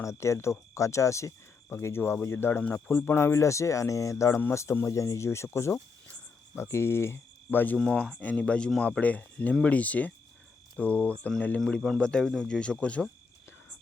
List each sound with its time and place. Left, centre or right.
0.0 s speech: left
7.8 s speech: centre
8.2 s speech: centre
10.8 s cricket: centre
11.3 s speech: centre